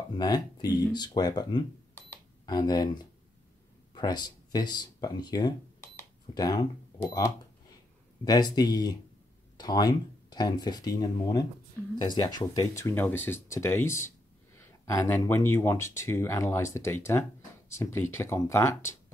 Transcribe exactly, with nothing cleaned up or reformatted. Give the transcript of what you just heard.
Button there, the mm-hmm. square button, and then press this button here for down or up. There's the time, ten fifteen in the morning. Mm-hmm. There's the actual date. We know this is today's. And then when you want to analyze the data, simply click on that.